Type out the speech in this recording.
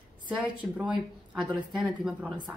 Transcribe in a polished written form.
Sve veći broj adolescenata ima problem sa